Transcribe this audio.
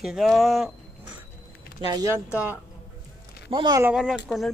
Quedó la llanta. Vamos a lavarla con el